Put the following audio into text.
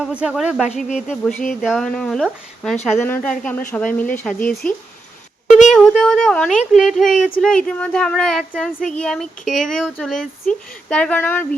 পোছা করে বাসি বিয়েতে বসিয়ে দেওয়ানো হলো, মানে সাজানোটা আর কি আমরা সবাই মিলে সাজিয়েছি। বিয়ে হতে হতে অনেক লেট হয়ে গেছিলো। ইতিমধ্যে আমরা এক চান্সে গিয়ে আমি খেয়ে দিয়েও চলে এসেছি, তার কারণ আমার।